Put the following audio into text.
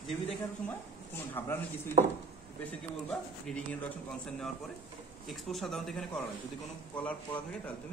JV দেখার সময় কোনো ঘাবড়ানোর কিছুই নেই। পেশেন্টকে বলবা bleeding introduction consent নেওয়ার পরে এক্সপোজ সাধারণত এখানে করা হয়, যদি কোনো কলার পরা থাকে তাহলে তুমি।